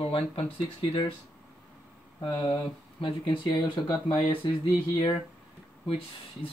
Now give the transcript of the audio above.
1.6 liters. As you can see, I also got my SSD here, which is